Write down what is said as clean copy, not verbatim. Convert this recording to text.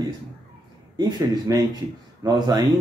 Infelizmente, nós ainda